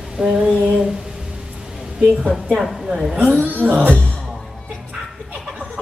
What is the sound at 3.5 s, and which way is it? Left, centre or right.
Speech, right.